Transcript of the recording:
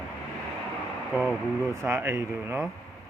ကော်ဘူးတို့စားအိတ်တို့နော်။